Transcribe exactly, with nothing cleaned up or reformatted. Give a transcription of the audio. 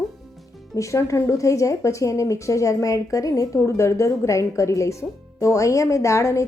મિશ્રણ ઠંડુ થઈ જાય પછી એને મિક્સર જારમાં એડ કરીને થોડું દરદરું ગ્રાઇન્ડ કરી લઈશું. તો અહીંયા મેં દાળ અને